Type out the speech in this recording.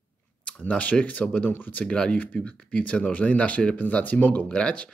Naszych, co będą wkrótce grali w piłce nożnej, naszej reprezentacji mogą grać.